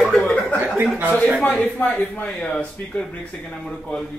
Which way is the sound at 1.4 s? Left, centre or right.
Left.